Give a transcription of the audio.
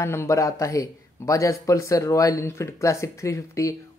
Number आता है। Bajaj Pulsar, Royal Enfield Classic 350।